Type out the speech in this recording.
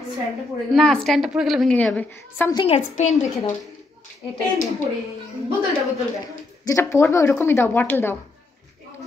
না, স্ট্যান্ডটা পড়ে গেলে ভেঙে যাবে। Something else, pen রেখে দাও। এটা বোতলটা, বোতলটা। যেটা পড়বে ওইরকমই দাও, বটল দাও।